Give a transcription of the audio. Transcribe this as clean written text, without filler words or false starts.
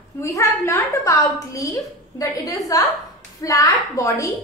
We have learnt about leaf that it is a flat body.